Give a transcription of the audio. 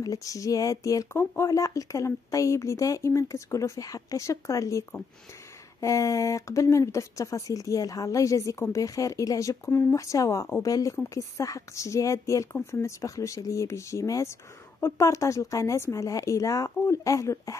على التشجيعات ديالكم وعلى الكلام الطيب اللي دائما كتقولوا في حقي، شكرا لكم. قبل ما نبدا في التفاصيل ديالها، الله يجازيكم بخير إلى عجبكم المحتوى وبان لكم كيستحق التشجيعات ديالكم، فما تبخلوش عليا بالجيمات وال partage القناة مع العائلة والأهل.